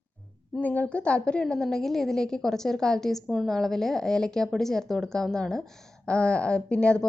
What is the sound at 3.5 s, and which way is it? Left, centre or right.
A woman's voice, centre.